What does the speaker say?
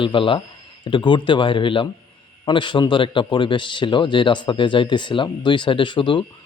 বেলা একটু ঘুরতে বাইর হইলাম। অনেক সুন্দর একটা পরিবেশ ছিল। যে রাস্তা দিয়ে যাইতেছিলাম দুই সাইডে শুধু।